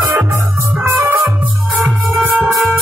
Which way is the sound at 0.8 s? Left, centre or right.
Right.